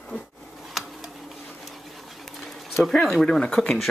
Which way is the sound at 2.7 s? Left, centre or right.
Centre.